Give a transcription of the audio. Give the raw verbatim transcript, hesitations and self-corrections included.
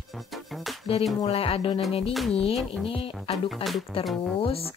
Dari mulai adonannya dingin, ini aduk-aduk terus.